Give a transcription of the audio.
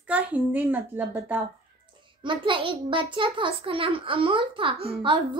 का हिंदी मतलब बताओ। मतलब एक बच्चा था, उसका नाम अमोल था और।